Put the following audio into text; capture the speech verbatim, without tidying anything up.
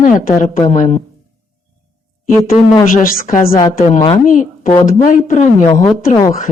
Нетерпимим. І ти можеш сказати мамі: "Подбай про нього трохи".